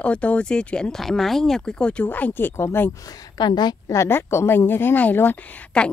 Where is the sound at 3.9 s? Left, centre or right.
Left.